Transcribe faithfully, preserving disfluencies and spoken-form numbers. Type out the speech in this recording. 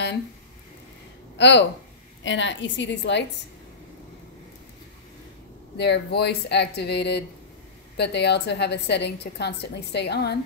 Oh, and I, you see these lights? They're voice activated, but they also have a setting to constantly stay on.